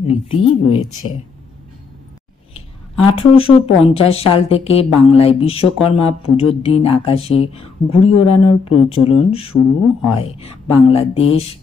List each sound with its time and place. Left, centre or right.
0.0 s speech: centre
2.5 s speech: centre